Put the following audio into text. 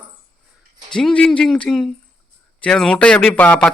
ஜிங் ஜிங் ஜிங் ஜிங். சரி, அந்த முட்டையை அப்படியே.